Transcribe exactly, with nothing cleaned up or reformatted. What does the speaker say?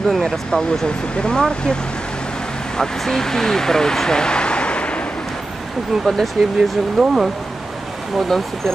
В доме расположен супермаркет, аптеки и прочее. Вот мы подошли ближе к дому. Вот он, супермаркет.